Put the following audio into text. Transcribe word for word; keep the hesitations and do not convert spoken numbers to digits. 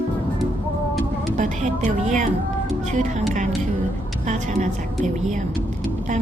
ประเทศเบลเยียม ชื่อทางการคือ ราชอาณาจักรเบลเยียม ตั้ง